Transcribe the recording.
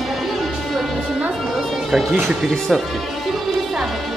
Какие еще пересадки? Пересадок.